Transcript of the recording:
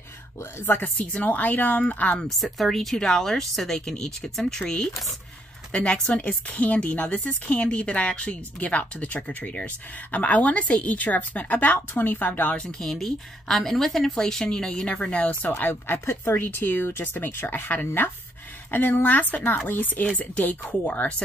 It's like a seasonal item, $32, so they can each get some treats. The next one is candy. Now, this is candy that I actually give out to the trick-or-treaters. I want to say each year I've spent about $25 in candy. And with inflation, you know, you never know. So I put 32 just to make sure I had enough. And then last but not least is decor. So